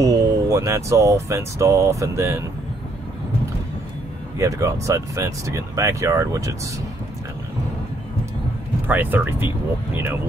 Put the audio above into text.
And that's all fenced off, and then you have to go outside the fence to get in the backyard, which it's, I don't know, probably 30 feet, you know,